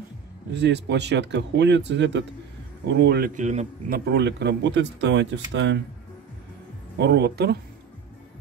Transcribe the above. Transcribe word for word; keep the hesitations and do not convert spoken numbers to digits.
Здесь площадка ходит, этот ролик или на, на ролик работает. Давайте вставим ротор.